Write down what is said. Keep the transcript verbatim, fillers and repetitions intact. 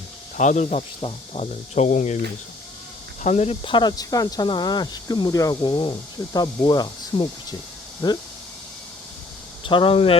다들 갑시다. 다들 저공에 위해서. 하늘이 파랗지가 않잖아. 희끄무리하고. 다 뭐야? 스모그지. 응? 자라는.